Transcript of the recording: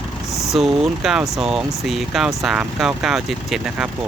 0924939977 นะครับผม